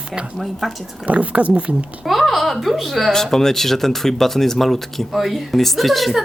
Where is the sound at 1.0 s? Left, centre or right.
Right.